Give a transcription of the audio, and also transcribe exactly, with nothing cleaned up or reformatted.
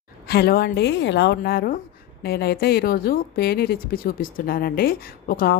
Hello అండి, ఎలా ఉన్నారు? నేనైతే ఈరోజు పేని రెసిపీ చూపిస్తున్నానండి. ఒక.